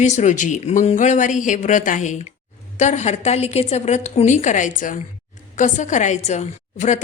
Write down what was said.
रोजी मंगळवारी हे व्रत आहे. तर हरतालिकेचं व्रत कुणी करायचं, कसं करायचं, व्रत?